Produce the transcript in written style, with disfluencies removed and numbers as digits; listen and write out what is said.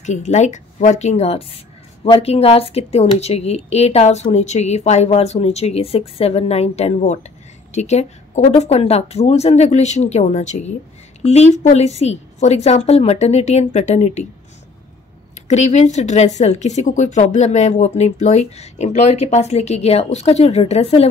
के, like working hours, working hours कितने होने चाहिए, 8 आवर्स होने चाहिए, 5 आवर्स होने चाहिए, 6, 7, 9, 10 व्हाट, ठीक है। Code of conduct, rules and regulation क्या होना चाहिए। Leave policy, for example maternity and paternity. Grievance redressal, किसी को कोई प्रॉब्लम है वो अपने एम्प्लॉयर के पास लेके गया, उसका जो रिड्रेसल है।